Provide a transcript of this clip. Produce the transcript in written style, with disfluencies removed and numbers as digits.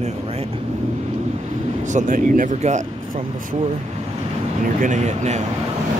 New, right? Something that you never got from before, and you're getting it now.